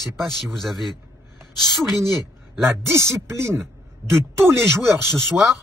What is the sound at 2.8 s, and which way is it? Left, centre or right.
Speech, right.